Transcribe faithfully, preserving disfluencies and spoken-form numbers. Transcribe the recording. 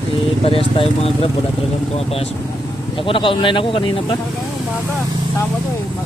Eh, parehas tayo mga Grab, wala talagang pumapasok. Ako naka-online ako kanina pa. Umaga, Sabado eh.